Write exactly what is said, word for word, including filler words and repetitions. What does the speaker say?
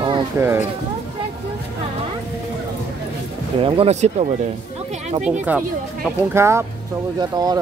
Okay. Okay, I'm gonna sit over there. Okay, I'm bringing it to you, okay? ขอบคุณครับ So we got all.